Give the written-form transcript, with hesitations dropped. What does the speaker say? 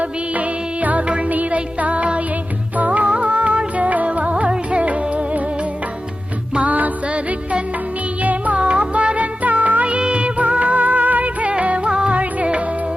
தேவியே அருள் நிறைத்தாயே வாழ்க வாழ்க. மாசரு கன்னியே மாபரந்தாயே வாழ்க வாழ்க.